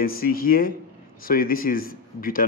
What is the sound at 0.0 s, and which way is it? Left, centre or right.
Speech, left.